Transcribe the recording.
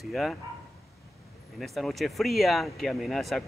En esta noche fría que amenaza.